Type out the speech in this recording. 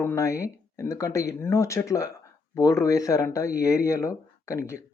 ఉన్నాయి. ఎందుకంటే ఎన్నో చెట్ల బోర్లు వేశారంట ఈ ఏరియాలో. కానీ.